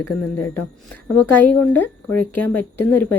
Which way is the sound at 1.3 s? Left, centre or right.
Centre.